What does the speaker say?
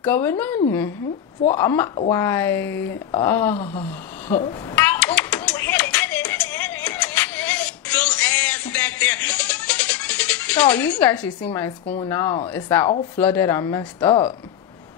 Going on? What am I? Why? Oh. Oh, you guys should see my school now. It's like all flooded and messed up.